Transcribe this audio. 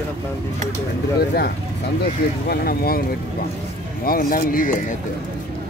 ரெண்டு பேர் தான். சந்தோஷ் வெட்டிருப்பான், இல்லைன்னா மோகன் வெட்டிருப்பான். மோகன் தான் லீவு நேற்று.